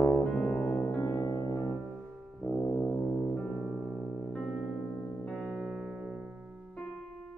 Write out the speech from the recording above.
(no speech)